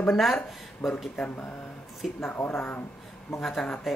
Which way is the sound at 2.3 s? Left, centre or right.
Left.